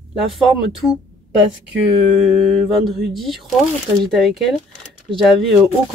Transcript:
La forme, tout. Parce que vendredi, je crois, quand j'étais avec elle, j'avais un haut.